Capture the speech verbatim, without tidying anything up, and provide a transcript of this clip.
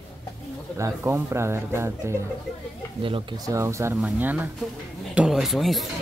La compra, ¿verdad? De, de lo que se va a usar mañana. Todo eso es.